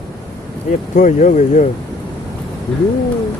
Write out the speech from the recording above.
Ya boyo ya. Dulu.